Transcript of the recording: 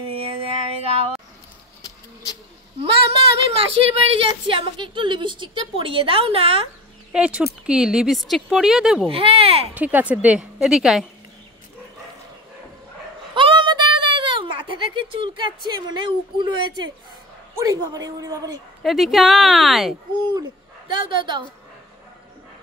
আমি খাবো। মা মা, আমি মাসির বাড়ি যাচ্ছি, আমাকে একটু লিপস্টিকটা পরিয়ে দাও না। এই ছুটকি, লিপস্টিক পরিয়ে দেবো? হ্যাঁ। ঠিক আছে দে, এদিকে আয়। ও মামা, দাঁড়া দাঁড়া দাঁড়া, মাথাটাকে চুলকাচ্ছে, মনে হয় উকুন হয়েছে। ওরে বাবারে, ওরে বাবারে, এদিকে আয়। উকুন, দাও দাও দাও।